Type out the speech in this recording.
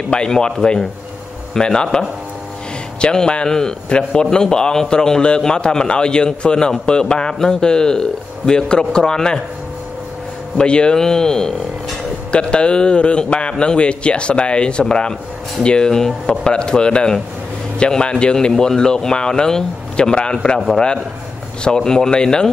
បែកមាត់វិញ មែនអត់បង? ចឹងបានព្រះពុទ្ធនឹងព្រះអង្គទ្រង់លើកមកថា មិនឲ្យយើងធ្វើនៅអំពើបាបហ្នឹង គឺវាគ្រប់គ្រាន់ណាស់។ បើយើងគិតទៅរឿងបាបហ្នឹង វាជាក់ស្ដែងសម្រាប់យើងប្រព្រឹត្តធ្វើហ្នឹង។ អញ្ចឹងបានយើងនិមន្តលោកមកហ្នឹង ចម្រើនព្រះបរិត្ត សូត្រមន្តអីហ្នឹង។